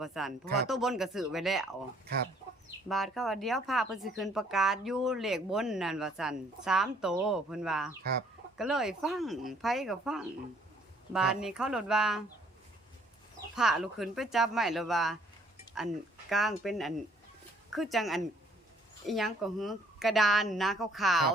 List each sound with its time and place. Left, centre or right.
0.0 s speech: centre
0.4 s speech: right
0.7 s speech: centre
2.9 s speech: centre
13.6 s speech: centre
16.3 s speech: centre